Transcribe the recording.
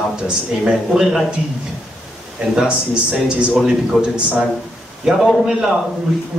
Loved us. Amen. O re ratile. And thus he sent his only begotten Son Ya ba o romella.